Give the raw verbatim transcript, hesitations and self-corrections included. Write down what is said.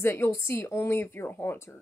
That you'll see only if you're a haunter.